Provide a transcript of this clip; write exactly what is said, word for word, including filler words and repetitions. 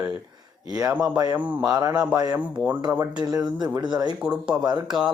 யமபயம், மரண பயம் போன்றவற்றிலிருந்து விடுதலை கொடுப்பவர் கால.